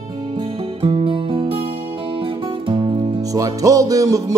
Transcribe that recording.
So I told them of